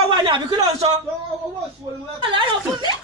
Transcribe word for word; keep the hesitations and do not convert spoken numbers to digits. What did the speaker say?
Wà ní àbí kí ló ń sọ? Owó oṣù wo ni mo fẹ́ Ọlọ́run fún mi.